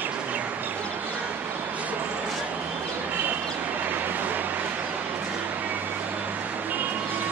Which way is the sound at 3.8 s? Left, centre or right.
Right.